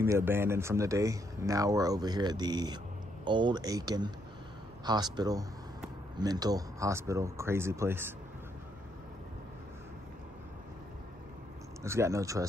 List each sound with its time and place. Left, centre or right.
0.0 s speech: centre
11.8 s speech: centre